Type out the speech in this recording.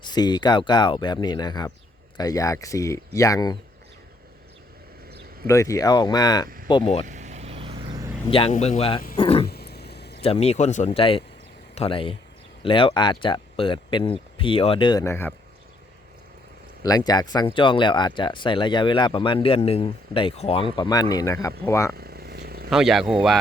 499 แบบนี้นะครับ ก็อยากสิยัง โดยที่เอาออกมาโปรโมท ยังเบิ่งว่า จะมีคนสนใจเท่าใด แล้วอาจจะเปิดเป็น pre-order นะครับ หลังจากสั่งจองแล้วอาจจะใช้ระยะเวลาประมาณเดือนหนึ่งได้ของประมาณนี้นะครับ เพราะว่า เราอยากรู้ว่า